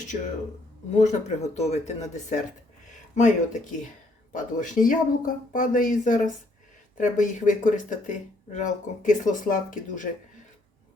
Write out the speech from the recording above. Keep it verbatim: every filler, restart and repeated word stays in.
Що можна приготувати на десерт. Маю отакі падалишні яблука, падають зараз. Треба їх використати, жалко, кисло-сладкі дуже.